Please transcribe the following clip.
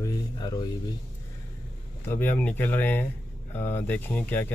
भी, आरोही भी। तो अभी हम निकल रहे हैं, देखेंगे क्या क्या।